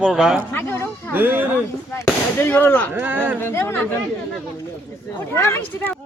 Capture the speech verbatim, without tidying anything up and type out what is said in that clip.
বড়টা।